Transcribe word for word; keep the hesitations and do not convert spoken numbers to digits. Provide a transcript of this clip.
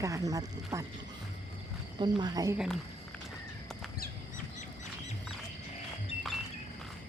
การมาตัด ต้นไม้กัน